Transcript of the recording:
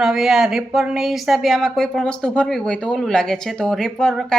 હવે આ રેપરને હિસાબે આમાં કોઈ પણ વસ્તુ ભરવી હોય તો ઓલું લાગે છે, તો રેપર.